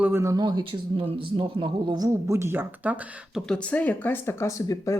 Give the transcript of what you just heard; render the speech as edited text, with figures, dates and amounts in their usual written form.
На ноги чи з ног на голову, будь-як. Так? Тобто це якась така собі певна.